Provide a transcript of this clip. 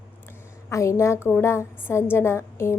అయినా కూడా సంజన.